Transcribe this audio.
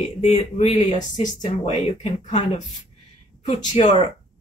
Really a system where you can kind of put your